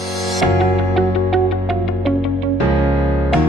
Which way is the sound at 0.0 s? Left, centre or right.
Centre.